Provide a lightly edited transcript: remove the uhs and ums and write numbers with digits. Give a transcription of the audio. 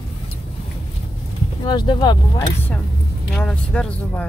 Милаш, давай, обувайся. Милана всегда разувается.